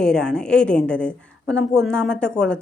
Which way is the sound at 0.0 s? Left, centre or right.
Centre.